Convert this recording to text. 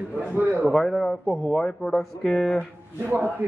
तो गाइस अगर आपको हुआवेई प्रोडक्ट्स के।